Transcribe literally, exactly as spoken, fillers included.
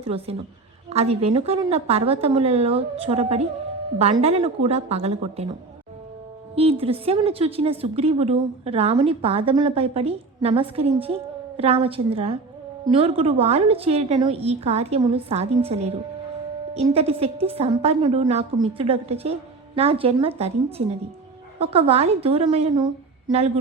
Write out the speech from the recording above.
త్రోసెను. అది వెనుకనున్న పర్వతములలో చొరబడి బండలను కూడా పగలగొట్టెను. ఈ దృశ్యమును చూచిన సుగ్రీవుడు రాముని పాదములపై పడి నమస్కరించి, రామచంద్ర, నూరుగురు వాలులు చేరినను ఈ కార్యమును సాధించలేరు. ఇంతటి శక్తి సంపన్నుడు నాకు మిత్రుడొకటిచే నా జన్మ తరించినది. ఒక వాలి దూరమైనను నలుగురు.